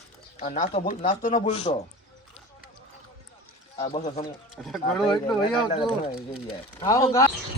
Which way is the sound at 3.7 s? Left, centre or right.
Centre.